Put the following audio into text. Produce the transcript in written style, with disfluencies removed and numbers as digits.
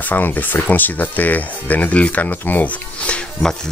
Found a frequency that the needle cannot move, but.